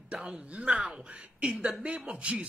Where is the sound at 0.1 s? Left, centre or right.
Centre.